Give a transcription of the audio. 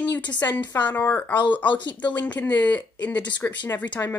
To send fan art. I'll keep the link in the description every time.